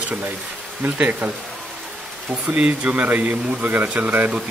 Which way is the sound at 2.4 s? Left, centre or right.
Right.